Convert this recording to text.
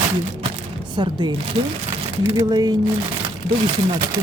Ці сардельки ювілейні до 18.